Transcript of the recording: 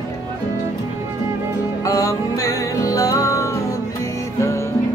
Amé la vida.